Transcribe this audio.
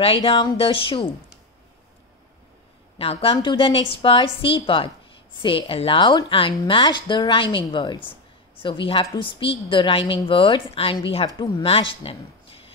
Write down the shoe. Now come to the next part, C part. Say aloud and match the rhyming words. So we have to speak the rhyming words and we have to match them.